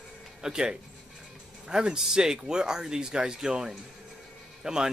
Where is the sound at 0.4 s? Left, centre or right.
Centre.